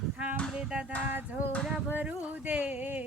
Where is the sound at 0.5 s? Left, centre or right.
Centre.